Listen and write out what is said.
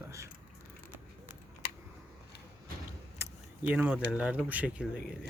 Yeni modellerde bu şekilde geliyor.